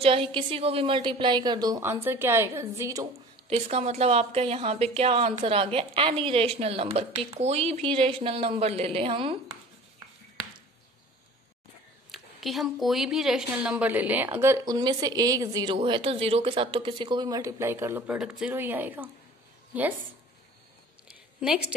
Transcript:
चाहे किसी को भी मल्टीप्लाई कर दो, आंसर क्या आएगा? जीरो। तो इसका मतलब आपका यहाँ पे क्या आंसर आ गया? Any rational number, कि कोई भी रेशनल नंबर ले लें हम, कि हम कोई भी रेशनल नंबर ले लें, अगर उनमें से एक जीरो है तो जीरो के साथ तो किसी को भी मल्टीप्लाई कर लो, प्रोडक्ट जीरो ही आएगा। यस। नेक्स्ट।